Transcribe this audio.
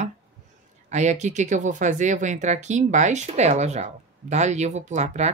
Aí, aqui, o que que eu vou fazer? Eu vou entrar aqui embaixo dela já, ó. Dali, eu vou pular pra